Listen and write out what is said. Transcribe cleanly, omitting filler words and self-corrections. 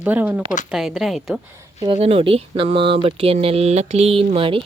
ಗೊಬ್ಬರವನ್ನು ಕೊಡ್ತಾ ಇದ್ದರೆ ಆಯಿತು. ಇವಾಗ ನೋಡಿ, ನಮ್ಮ ಬಟ್ಟಿಯನ್ನೆಲ್ಲ ಕ್ಲೀನ್ ಮಾಡಿ.